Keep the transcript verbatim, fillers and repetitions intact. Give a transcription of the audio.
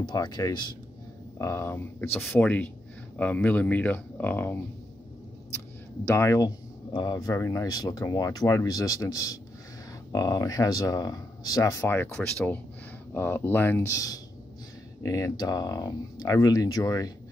Part case. Um, it's a forty uh, millimeter um, dial. Uh, very nice looking watch. Water resistance. Uh, it has a sapphire crystal uh, lens, and um, I really enjoy.